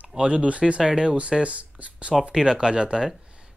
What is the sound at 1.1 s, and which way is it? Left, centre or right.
Speech, right.